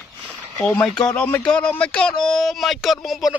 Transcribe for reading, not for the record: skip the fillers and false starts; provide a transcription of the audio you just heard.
Oh my god, oh my god, oh my god, oh my god បងប្អូន។